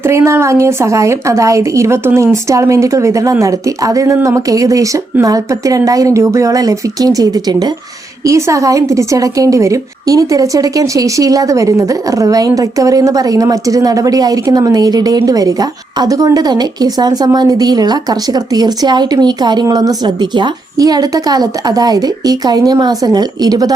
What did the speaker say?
ഇത്രയും നാൾ വാങ്ങിയ സഹായം, അതായത് 21 ഇൻസ്റ്റാൾമെന്റുകൾ വിതരണം നടത്തി. അതിൽ നിന്ന് നമുക്ക് ഏകദേശം 42,000 രൂപയോളം ലഭിക്കുകയും ചെയ്തിട്ടുണ്ട്. ഈ സഹായം തിരിച്ചടയ്ക്കേണ്ടി വരും. ഇനി തിരിച്ചടയ്ക്കാൻ ശേഷിയില്ലാതെ വരുന്നത് റിവൈൻ റിക്കവറി എന്ന് പറയുന്ന മറ്റൊരു നടപടിയായിരിക്കും നമ്മൾ നേരിടേണ്ടി വരിക. അതുകൊണ്ട് തന്നെ കിസാൻ സമ്മാൻ നിധിയിലുള്ള കർഷകർ തീർച്ചയായിട്ടും ഈ കാര്യങ്ങളൊന്ന് ശ്രദ്ധിക്കുക. ഈ അടുത്ത കാലത്ത്, അതായത് ഈ കഴിഞ്ഞ മാസങ്ങൾ 20